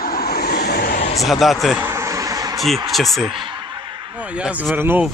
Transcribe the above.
Згадати ті часи. Ну, я звернув.